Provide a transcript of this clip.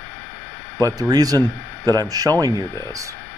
But the reason that I'm showing you this